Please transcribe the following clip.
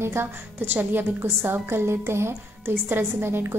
तो चलिए अब इनको सर्व कर लेते हैं। तो इस तरह से मैंने इनको